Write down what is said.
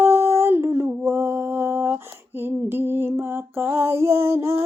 Kaluluwa, hindi makaya.